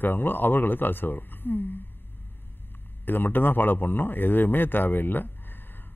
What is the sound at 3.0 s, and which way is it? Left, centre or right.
Speech, left.